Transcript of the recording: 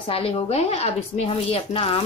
मसाले हो गए हैं। अब इसमें हम ये अपना आम।